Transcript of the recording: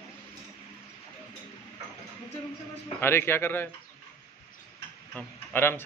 अरे क्या कर रहा है? हम आराम से।